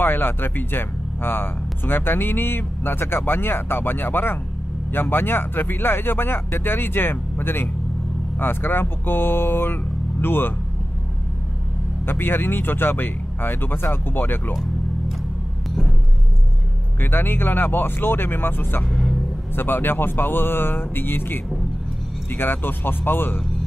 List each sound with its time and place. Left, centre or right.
0.0 s speech: left
12.1 s speech: left
14.5 s music: centre
17.0 s speech: left
18.9 s speech: centre
19.5 s speech: left